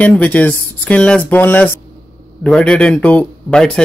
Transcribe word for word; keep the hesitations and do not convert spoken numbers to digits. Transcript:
Which is skinless, boneless, divided into bite-sized.